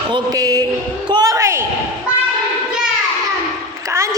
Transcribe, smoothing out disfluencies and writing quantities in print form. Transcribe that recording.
Okay. Kovai.